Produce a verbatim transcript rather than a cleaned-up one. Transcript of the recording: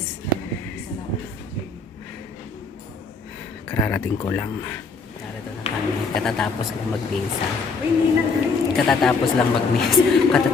Kararating ko lang. Narito na kami. Katatapos lang magmisa. Katatapos lang magmisa. Katatapos.